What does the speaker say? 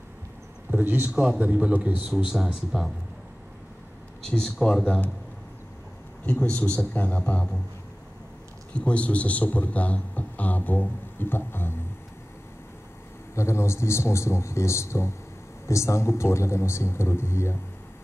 Pero djis kòrda riba loke Hesus a hasi pa bo. Djis kòrda kiko Hesus a kana pa bo, kiko Hesus a soportá pa abo i pa ami. Laga nos djis mustra un gesto, pa esnan ku por laga nos hinka rudia.